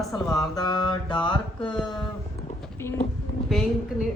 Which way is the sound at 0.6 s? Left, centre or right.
Centre.